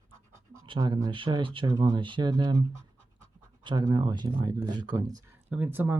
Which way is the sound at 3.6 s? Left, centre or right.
Centre.